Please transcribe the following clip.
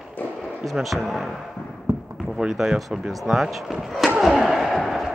I zmęczenie powoli daje o sobie znać.